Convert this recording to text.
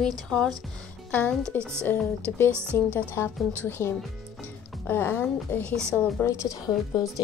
Sweetheart, and it's the best thing that happened to him. And he celebrated her birthday.